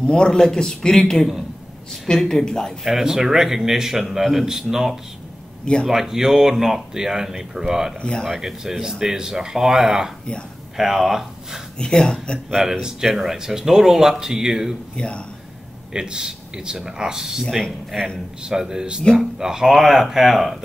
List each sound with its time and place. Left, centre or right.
0.0 s a man's voice: left
2.8 s speech: centre
8.0 s a man's voice: centre
8.4 s speech: centre
11.8 s a man's voice: centre
12.4 s speech: centre
15.0 s speech: left
15.9 s a man's voice: centre